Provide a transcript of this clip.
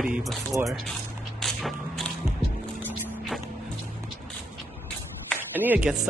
Before. I need to get some.